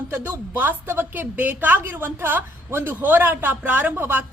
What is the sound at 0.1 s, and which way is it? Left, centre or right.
A woman's voice, right.